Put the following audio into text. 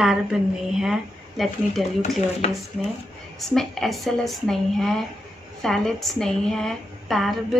Paraben नहीं है, let me tell you clearly, इसमें SLS नहीं है, थैलेट्स नहीं है, पैराबेन।